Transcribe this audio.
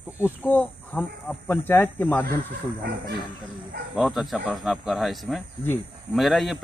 तो उसको हम अब पंचायत के माध्यम से सुलझाने का काम करेंगे। बहुत अच्छा प्रश्न आपका रहा इसमें। जी। मेरा ये।